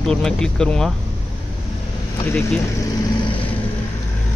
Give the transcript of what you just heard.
Tour में click करूँगा, ये देखिए।